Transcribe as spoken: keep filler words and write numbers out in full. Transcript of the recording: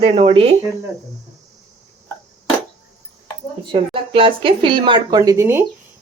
ನೋಡಿ, ಗ್ಲಾಸ್ಗೆ ಫಿಲ್ ಮಾಡ್ಕೊಂಡಿದ್ದೀನಿ.